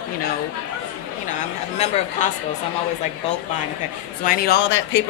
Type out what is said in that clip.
I'm a member of Costco, so I'm always like bulk buying. Okay, so I need all that paper.